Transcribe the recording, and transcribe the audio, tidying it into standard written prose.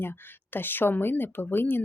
Та що ми не повинні.